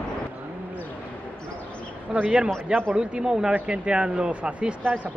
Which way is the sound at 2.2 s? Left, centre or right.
Right.